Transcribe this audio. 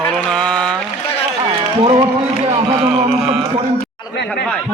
হলো না। পরবর্তীতে আসার জন্য অনুরোধ করেন।